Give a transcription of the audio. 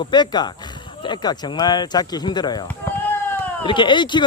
백각 정말 잡기 힘들어요. 이렇게 A킥은.